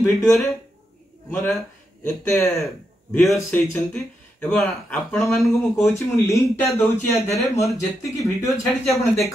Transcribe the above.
ଭିଡ଼ିଓରେ ମୋର ଏତେ ଭିଉଅର୍ସ ହେଇଛନ୍ତି। ଏବଂ ଆପଣମାନଙ୍କୁ ମୁଁ କହୁଛି, ମୁଁ ଲିଙ୍କଟା ଦଉଛି ୟା ଦେହରେ, ମୋର ଯେତିକି ଭିଡ଼ିଓ ଛାଡ଼ିଛି ଆପଣ ଦେଖ।